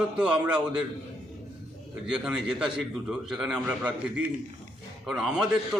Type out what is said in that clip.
তো আমরা ওদের যেখানে জেতা সিট দুটো, সেখানে আমরা প্রার্থী দিই, কারণ আমাদের তো।